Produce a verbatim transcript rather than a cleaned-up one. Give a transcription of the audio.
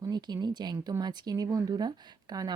কিনি, জ্যান্ত মাছ কিনি বন্ধুরা, কারণ।